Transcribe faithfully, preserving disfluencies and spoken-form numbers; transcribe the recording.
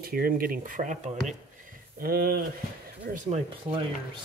Here, I'm getting crap on it. Uh, where's my pliers?